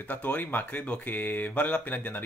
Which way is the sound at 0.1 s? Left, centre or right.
Left.